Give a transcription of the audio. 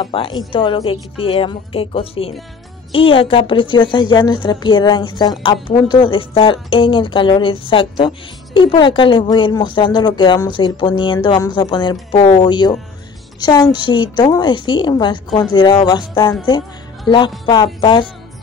Y todo lo que quisiéramos que cocine. Y acá, preciosas, ya nuestras piernas están a punto de estar en el calor exacto. Y por acá les voy a ir mostrando lo que vamos a ir poniendo. Vamos a poner pollo, chanchito, sí, considerado bastante, las papas.